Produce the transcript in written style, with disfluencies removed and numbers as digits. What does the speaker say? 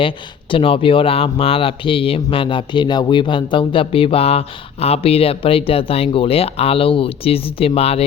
ကျွန်တော်ပြောတာမှားတာဖြစ်ရင်မှန်တာဖြစ်လဲဝေဖန်သုံးသပ်ပေးပါ။အားပေးတဲ့ပရိသတ်တိုင်းကိုလည်းအားလုံးကိုကျေးဇူးတင်ပါတယ်။